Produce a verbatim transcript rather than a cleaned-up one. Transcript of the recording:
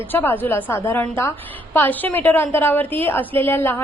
बाजूला साधारणतः पाचशे मीटर अंतरावरती असलेल्या लहान.